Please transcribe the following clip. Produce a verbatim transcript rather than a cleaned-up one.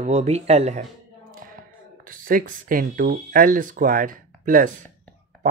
वो भी एल है। तो six into L square plus.